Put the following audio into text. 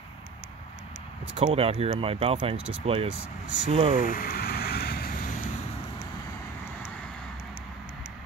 It's cold out here and my Baofeng's display is slow.